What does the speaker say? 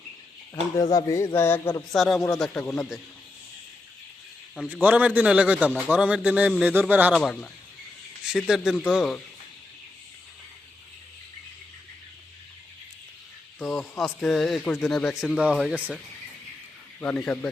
এখান থেকে যাবি, যাই একবার চারা মুরাদ একটা গোনা দে। কারণ গরমের দিন হলে কইতাম না, গরমের দিনে এমনি দৌড় হারাবার না, শীতের দিন তো। তো আজকে 21 দিনে ভ্যাকসিন দেওয়া হয়ে গেছে, রানীক্ষেত।